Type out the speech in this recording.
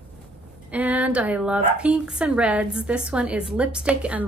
And I love pinks and reds. This one is Lipstick and